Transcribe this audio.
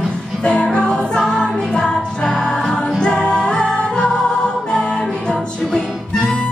Pharaoh's army got drowned. Oh, Mary, don't you weep.